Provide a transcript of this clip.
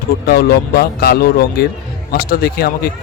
ঠোঁটটাও লম্বা, কালো রঙের। মাছটা দেখে আমাকে।